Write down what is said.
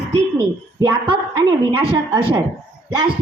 પ્લાસ્ટિકની વ્યાપક અને વિનાશક અસર. પ્લાસ્ટિક.